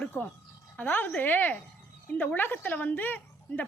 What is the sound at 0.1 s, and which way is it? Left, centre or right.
A woman's voice, left.